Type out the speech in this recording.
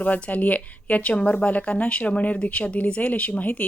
सुरुवात झाली आहे. यात 100 बालकांना श्रमणेर दीक्षा दिली जाईल, अशी माहिती.